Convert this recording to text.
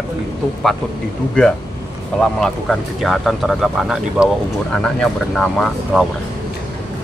Itu patut diduga telah melakukan kejahatan terhadap anak di bawah umur anaknya bernama Laura.